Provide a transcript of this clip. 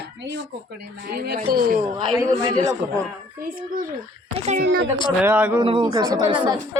ఈమెకు ఐదుగురు బిడ్డలు, ఒక కొడుకు. ఏ ఆగు, నువ్వు ఊరికే సతాయిస్తావు.